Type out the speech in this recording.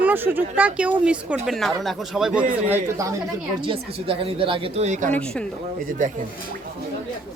সুযোগটা কেউ মিস করবেন না। কারণ এখন সবাই বলতেছে ভাই একটু দামের ভিতর গর্জিয়াস কিছু দেখেন ঈদের আগে, তো এই কারণে। সুন্দর। এই যে দেখেন।